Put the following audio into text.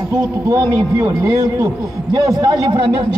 Do homem violento. Deus dá livramento de